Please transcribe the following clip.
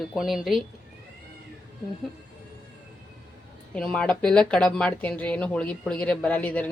ತಿಳ್ಕೊಂಡಿನಿ ರೀ. ಏನು ಮಾಡಪ್ಲಿಲ್ಲ, ಕಡಬು ಮಾಡ್ತೀನಿ ರೀ. ಏನು ಹೋಳ್ಗೆ ಪುಳ್ಗಿರೆ ಬರಲ್ಲಿದ್ದಾರೆ.